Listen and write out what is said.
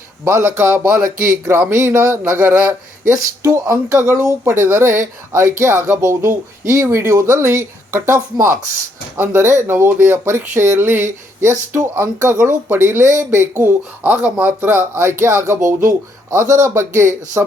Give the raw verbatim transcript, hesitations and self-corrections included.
ಬಾಲಕ, ಬಾಲಕಿ, ಗ್ರಾಮೀಣ, ನಗರ ಎಷ್ಟು ಅಂಕಗಳು ಪಡೆದರೆ ಆಯ್ಕೆ ಆಗಬಹುದು? ಈ ವಿಡಿಯೋದಲ್ಲಿ cut off marks, ಅಂದರೆ ನವೋದಯ ಪರೀಕ್ಷೆಯಲ್ಲಿ ಎಷ್ಟು ಅಂಕಗಳು ಪಡೀಲೇಬೇಕು, ಆಗ ಮಾತ್ರ ಆಯ್ಕೆ ಆಗಬಹುದು, ಅದರ ಬಗ್ಗೆ.